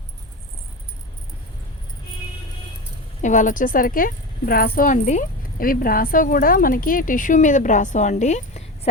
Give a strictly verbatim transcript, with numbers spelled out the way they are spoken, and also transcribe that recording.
ఇవాళ వచ్చేసరికి బ్రాసో అండి. ఇవి బ్రాసో కూడా మనకి టిష్యూ మీద బ్రాసో అండి.